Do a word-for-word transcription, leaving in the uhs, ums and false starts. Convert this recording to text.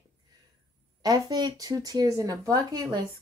F it, two tears in a bucket. Let's